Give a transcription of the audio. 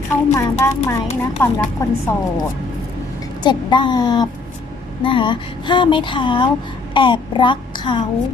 เข้ามาบ้างไหมนะความรักคนโสด เจ็ดดาบ นะคะห้าไม้เท้าแอบรักเขา